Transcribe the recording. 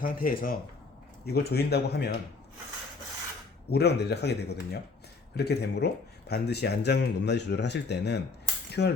상태에서 이걸 조인다고 하면 오르락 내리락 하게 되거든요. 그렇게 되므로 반드시 안장형 높낮이 조절을 하실 때는 QR.